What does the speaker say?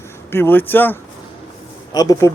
Пів лиця або по.